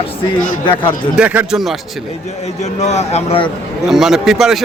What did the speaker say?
আসছি দেখার জন্য। দেখার জন্য আসছিলেন। এই জন্য আমরা মানে প্রিপারেশন।